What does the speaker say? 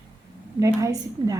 ได้ไพ่10ดา